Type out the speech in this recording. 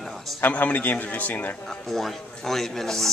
How many games have you seen there? One. Only been one.